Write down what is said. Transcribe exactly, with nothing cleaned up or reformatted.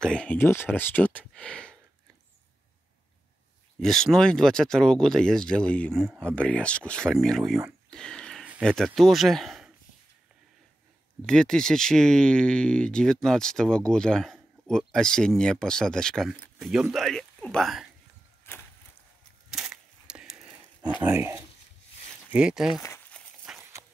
Идет, растет. Весной двадцать второго года я сделаю ему обрезку, сформирую. Это тоже две тысячи девятнадцатого года осенняя посадочка. Идем далее. Оба. Ой. Это